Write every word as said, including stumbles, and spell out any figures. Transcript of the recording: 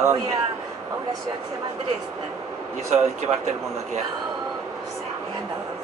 Voy a, a una ciudad que se llama Dresden. ¿Y eso en qué parte del mundo queda? Oh, no sé, he andado.